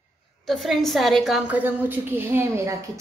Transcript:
तो फ्रेंड्स, सारे काम ख़त्म हो चुकी हैं। मेरा किचन।